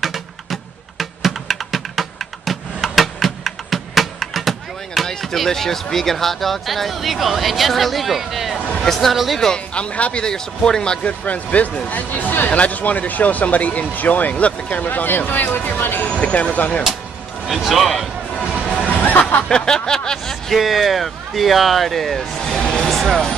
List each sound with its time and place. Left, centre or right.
0.0 s music: centre
8.7 s speech: centre
9.8 s speech: left
10.2 s speech: centre; by 16.1 s left
16.1 s speech: left
17.5 s speech: centre
18.9 s music: left
19.4 s speech: centre
20.5 s speech: centre
22.8 s vehicle: centre